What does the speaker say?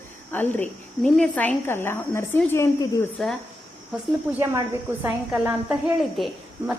ಅಲ್ರಿ, ನಿನ್ನೆ ಸಾಯಂಕಾಲ ನರಸಿಂಹ ಜಯಂತಿ ದಿವಸ ಹೊಸಲು ಪೂಜೆ ಮಾಡಬೇಕು ಸಾಯಂಕಾಲ ಅಂತ ಹೇಳಿದ್ದೆ. ಮತ್ತು.